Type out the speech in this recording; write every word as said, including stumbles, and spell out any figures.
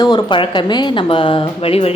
ஒரு பழக்கமே நம்ம வழி வழி.